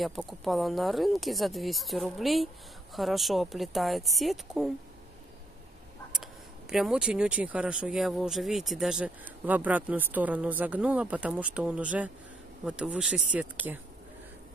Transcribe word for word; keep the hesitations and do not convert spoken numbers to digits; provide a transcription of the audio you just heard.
Я покупала на рынке за двести рублей. Хорошо оплетает сетку. Прям очень-очень хорошо. Я его уже, видите, даже в обратную сторону загнула, потому что он уже вот выше сетки.